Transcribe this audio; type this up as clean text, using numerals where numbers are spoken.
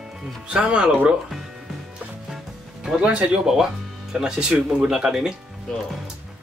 Sama loh bro. Kebetulan saya juga bawa karena siswi menggunakan ini. Oh.